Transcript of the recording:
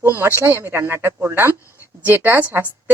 মশলায় আমি রান্নাটা করলাম, যেটা স্বাস্থ্যের।